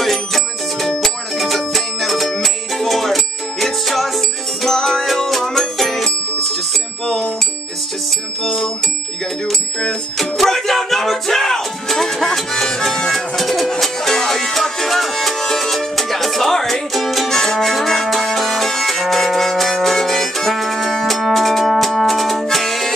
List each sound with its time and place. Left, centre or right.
0.0 s music: centre
9.5 s speech: left
10.1 s music: centre
16.9 s music: centre
17.3 s music: centre